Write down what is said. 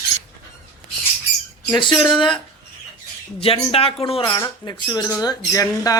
Next വരുന്നത് ജണ്ടാ കൊണൂറാണ്. Next വരുന്നത് ജണ്ടാ.